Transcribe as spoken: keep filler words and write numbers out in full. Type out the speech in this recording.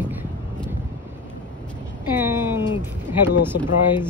And had a little surprise.